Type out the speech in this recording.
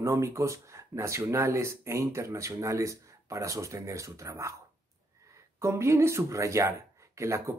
Económicos nacionales e internacionales para sostener su trabajo. Conviene subrayar que la